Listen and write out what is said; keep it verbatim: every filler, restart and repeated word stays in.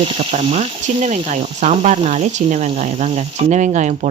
அதுக்கப்புறமா சின்ன வெங்காயம், சாம்பார்னாலே சின்ன வெங்காயம் தாங்க. சின்ன வெங்காயம்.